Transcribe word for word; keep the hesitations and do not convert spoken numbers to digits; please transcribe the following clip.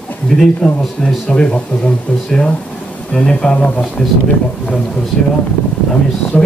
विदेशमा बस्ने सबै भक्तजनको सेवा र नेपालमा बस्ने सबै भक्तजनको सेवा हामी सबै।